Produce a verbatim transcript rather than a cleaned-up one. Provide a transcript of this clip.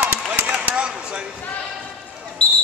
What you got for Mercedes?